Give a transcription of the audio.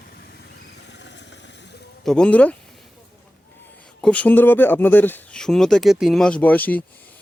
তো বন্ধুরা, খুব সুন্দরভাবে আপনাদের 0 থেকে 3 মাস বয়সী